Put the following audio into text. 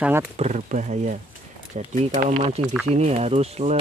Sangat berbahaya. Jadi kalau mancing di sini harus